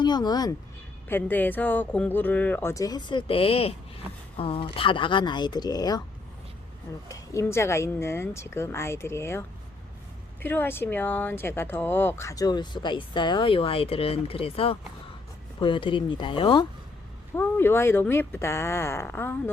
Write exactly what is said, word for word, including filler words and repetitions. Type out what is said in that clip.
성형은 밴드에서 공구를 어제 했을 때 어, 다 나간 아이들이에요. 이렇게 임자가 있는 지금 아이들이에요. 필요하시면 제가 더 가져올 수가 있어요. 요 아이들은. 그래서 보여드립니다요. 어, 요 아이 너무 예쁘다. 아,